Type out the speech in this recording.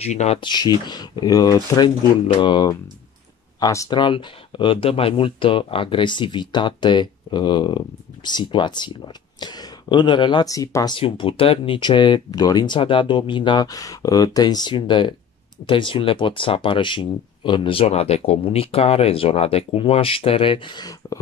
Și trendul astral dă mai multă agresivitate situațiilor. În relații, pasiuni puternice, dorința de a domina, tensiunile pot să apară și în zona de comunicare, în zona de cunoaștere.